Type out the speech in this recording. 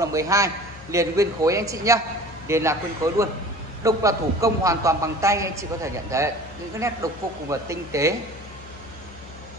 12 liền nguyên khối anh chị nhá, liền là nguyên khối luôn. Đục và thủ công hoàn toàn bằng tay, anh chị có thể nhận thấy những cái nét đục vô cùng là tinh tế.